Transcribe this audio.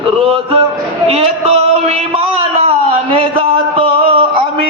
रोज येतो विमानाने जातो आम्ही.